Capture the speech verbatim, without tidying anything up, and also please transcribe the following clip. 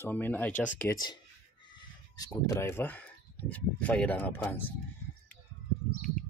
So mina I just get screwdriver, fake la ngaphansi.